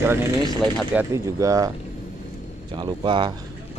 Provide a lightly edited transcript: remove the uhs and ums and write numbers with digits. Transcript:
Jalan ini selain hati-hati juga jangan lupa.